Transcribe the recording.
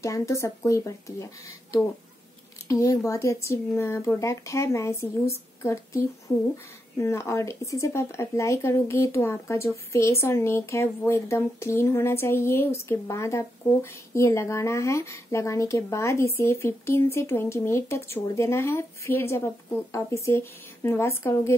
Tan तो सबको ही पड़ती है। तो ये एक बहुत ही अच्छी प्रोडक्ट है, मैं इसे यूज़ करती हूँ। और इसे जब आप अप्लाई करोगे तो आपका जो फेस और नेक है वो एकदम क्लीन होना चाहिए। उसके बाद आपको ये लगाना है। लगाने के बाद इसे 15 से 20 मिनट तक छोड़ देना है। फिर जब आप इसे वॉश करोगे।